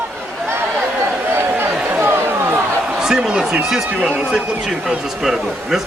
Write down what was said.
Всі молодці, всі співали. Оцей хлопчинка оце спереду. Не.